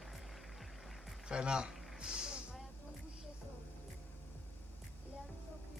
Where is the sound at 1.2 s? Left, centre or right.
Right.